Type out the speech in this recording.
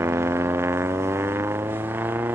(no speech)